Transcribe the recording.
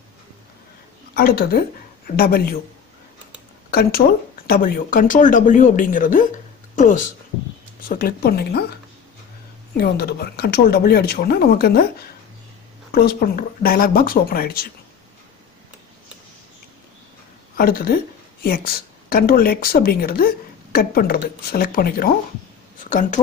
அடுத்தது W, control W. Control W அப்படிங்கிறது close. So click பண்ணிங்கன்னா இங்கே வந்துட்டு பாருங்க. கண்ட்ரோல் டபிள்யூ அடித்தோடனே நமக்கு அந்த க்ளோஸ் பண்ணுற dialog box open ஆகிடுச்சு. அடுத்தது X, control X அப்படிங்கிறது கட் பண்ணுறது. செலக்ட் பண்ணிக்கிறோம். So control